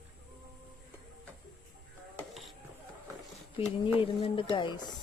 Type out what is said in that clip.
പിരിഞ്ഞു വരുന്നുണ്ട് ഗൈസ്.